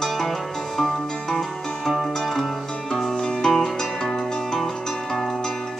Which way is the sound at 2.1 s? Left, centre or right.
Centre.